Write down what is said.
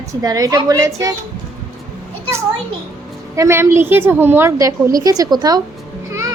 দাঁড়াও, এটা বলেছে। এটা হয়নি। ম্যাম লিখেছে হোমওয়ার্ক, দেখো লিখেছে কোথাও। হ্যাঁ।